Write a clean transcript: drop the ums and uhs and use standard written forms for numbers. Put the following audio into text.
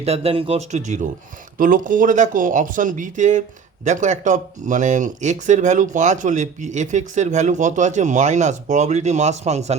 Greater than equals to 0। তো লক্ষ্য করে দেখো, অপশান বিতে দেখো একটা মানে এক্সের ভ্যালু 5 হলে এফ এক্সের ভ্যালু কত আছে? Minus probability mass function.